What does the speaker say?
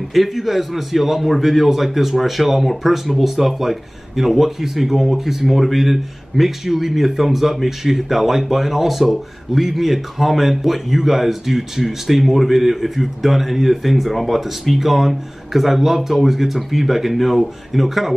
If you guys want to see a lot more videos like this where I share a lot more personable stuff, like, you know, what keeps me going, what keeps me motivated, make sure you leave me a thumbs up, make sure you hit that like button. Also, leave me a comment what you guys do to stay motivated if you've done any of the things that I'm about to speak on, because I love to always get some feedback and know, you know, kind of